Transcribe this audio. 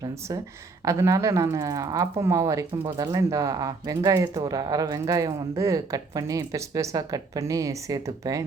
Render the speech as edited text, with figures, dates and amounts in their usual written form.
Friends. அதனால் நான் ஆப்ப மாவு அரைக்கும் போதெல்லாம் இந்த வெங்காயத்தை ஒரு அரை வெங்காயம் வந்து கட் பண்ணி பெருசு பெருசாக கட் பண்ணி சேர்த்துப்பேன்.